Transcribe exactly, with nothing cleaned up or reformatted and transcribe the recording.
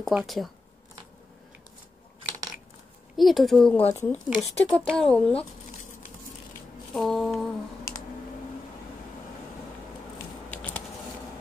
것 같아요. 이게 더 좋은 것 같은데? 뭐 스티커 따로 없나? 어...